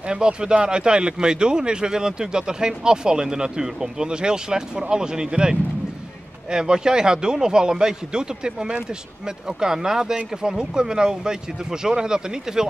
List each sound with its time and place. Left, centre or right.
0.1 s speech: centre